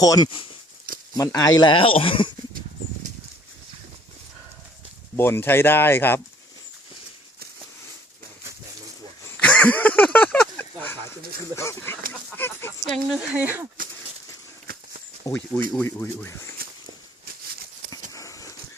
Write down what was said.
คน มันไอแล้ว บ่นใช้ได้ครับ ยังเหนื่อยอะ อุ้ยอุ้ยอุ้ยอุ้ยอุ้ย